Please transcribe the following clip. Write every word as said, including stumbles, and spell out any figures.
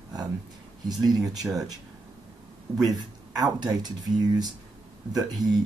Um, he's leading a church with outdated views that he